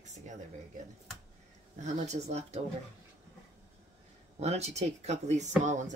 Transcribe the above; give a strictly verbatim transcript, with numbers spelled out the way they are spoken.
Together very good. Now how much is left over? Why don't you take a couple of these small ones?